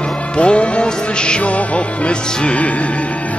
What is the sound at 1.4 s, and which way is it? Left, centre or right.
Music, left.